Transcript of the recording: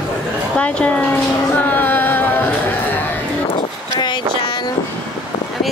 Bye, Jen. All right, Jen.